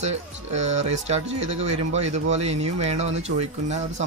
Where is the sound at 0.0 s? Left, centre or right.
Right.